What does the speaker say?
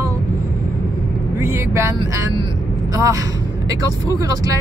Wie ik ben. En ik had vroeger als klein